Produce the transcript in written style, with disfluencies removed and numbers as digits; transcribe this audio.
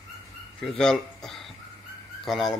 Gözəl kanalım.